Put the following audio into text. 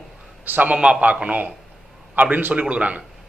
சமமாக பார்க்கணும் அப்படின்னு சொல்லி கொடுக்குறாங்க.